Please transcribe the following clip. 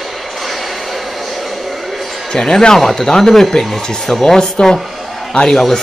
Cioè, noi abbiamo fatto tanto per prenderci sto posto. Arriva questo.